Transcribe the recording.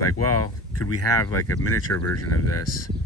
Like, well, could we have like a miniature version of this?